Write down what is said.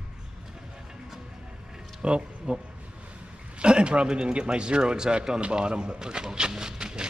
Well, I probably didn't get my zero exact on the bottom, but we're close enough. You can't